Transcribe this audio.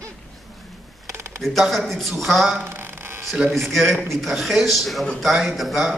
ותחת ניצוחה של המסגרת מתרחש, רבותיי, דבר.